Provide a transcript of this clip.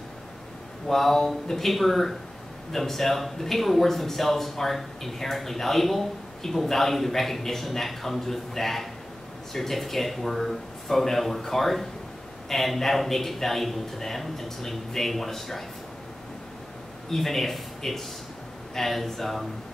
While the paper awards themselves aren't inherently valuable, people value the recognition that comes with that certificate or photo or card, and that'll make it valuable to them and something they want to strive for. Even if it's, as